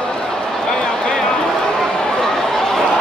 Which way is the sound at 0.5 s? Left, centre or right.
Centre.